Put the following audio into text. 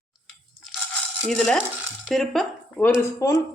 இதில் திருப்ப ஒரு ஸ்பூன்.